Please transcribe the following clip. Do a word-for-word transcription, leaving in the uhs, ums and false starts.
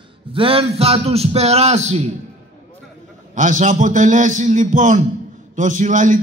Δεν θα τους περάσει. Ας αποτελέσει λοιπόν το συλλαλητήριο.